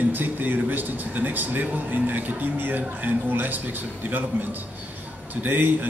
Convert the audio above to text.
And take the university to the next level in academia and all aspects of development. Today,